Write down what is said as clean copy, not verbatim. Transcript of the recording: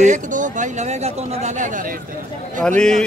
एक दो भाई लवेगा तो उन्होंने ریٹ۔ علی۔